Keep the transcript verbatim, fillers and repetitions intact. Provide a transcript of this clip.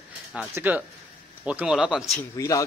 啊，这个我跟我老板请回了。